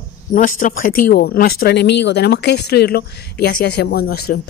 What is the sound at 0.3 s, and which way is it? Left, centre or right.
A woman's voice, left.